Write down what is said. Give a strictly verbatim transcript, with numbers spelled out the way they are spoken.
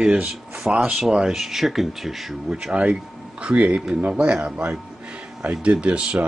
Is fossilized chicken tissue, which I create in the lab. I, I did this uh,